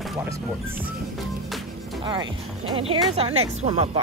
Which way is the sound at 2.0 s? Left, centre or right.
Centre.